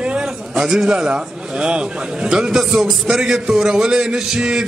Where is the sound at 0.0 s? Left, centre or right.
Right.